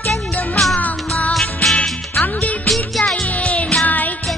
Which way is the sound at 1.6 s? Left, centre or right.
Left.